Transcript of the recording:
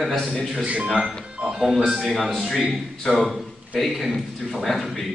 A vested interest in not homeless being on the street. So they can, through philanthropy,